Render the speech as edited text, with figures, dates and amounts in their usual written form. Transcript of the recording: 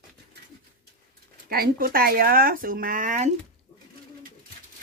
Kain po tayo, suman.